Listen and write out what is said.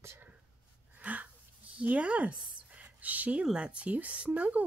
Yes, she lets you snuggle.